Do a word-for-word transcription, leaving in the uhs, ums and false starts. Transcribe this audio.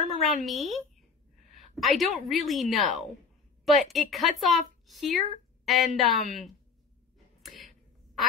Around me? I don't really know, but it cuts off here, and um,